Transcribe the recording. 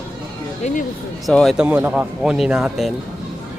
So, ito muna kukunin natin.